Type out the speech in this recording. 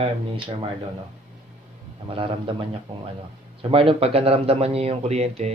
Ni Sir Marlon, no? Na mararamdaman niya kung ano. Sir Marlon, pagka naramdaman niyo yung kuryente,